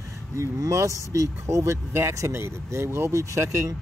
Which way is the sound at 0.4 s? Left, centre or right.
Right.